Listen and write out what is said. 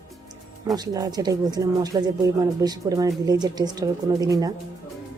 মশলা যেটাই বলছিলাম, মশলা যে পরিমাণে বেশি পরিমাণে দিলেই যে টেস্ট হবে কোনো দিনই না।